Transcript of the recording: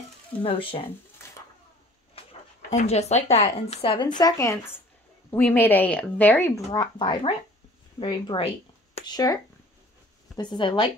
Motion. And just like that, in 7 seconds, we made a very vibrant, very bright shirt. This is a light